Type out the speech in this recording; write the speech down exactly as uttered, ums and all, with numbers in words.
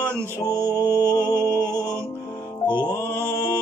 颂。光。